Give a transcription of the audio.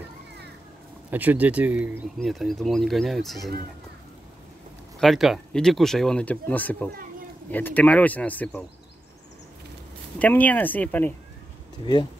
А что дети... Нет, они, думал, не гоняются за ними. Харька, иди кушай, он тебе насыпал. Это ты Марусе насыпал. Это мне насыпали. Тебе?